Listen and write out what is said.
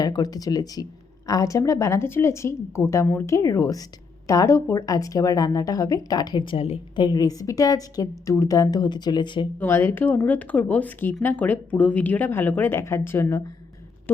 করতে চলেছি। আজ আমরা বানাতে চলেছি গোটা মুরগির রোস্ট। তার ওপর আজকে আবার রান্নাটা হবে কাঠের জালে, তাই রেসিপিটা আজকে দুর্দান্ত হতে চলেছে। তোমাদেরকেও অনুরোধ করব স্কিপ না করে পুরো ভিডিওটা ভালো করে দেখার জন্য।